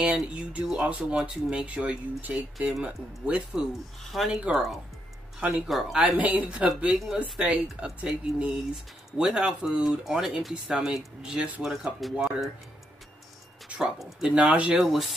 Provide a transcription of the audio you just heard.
And you do also want to make sure you take them with food. Honey girl, honey girl. I made the big mistake of taking these without food on an empty stomach, just with a cup of water. Trouble. The nausea was